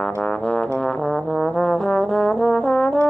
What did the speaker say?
(no speech)